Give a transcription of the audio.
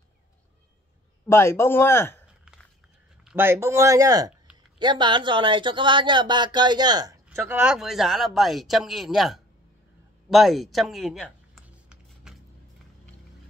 7 bông hoa. 7 bông hoa nhá. Em bán giò này cho các bác nhá, 3 cây nhá. Cho các bác với giá là 700.000 nhá. 700.000 nhá.